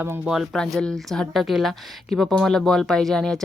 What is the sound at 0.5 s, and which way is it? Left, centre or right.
Speech, centre.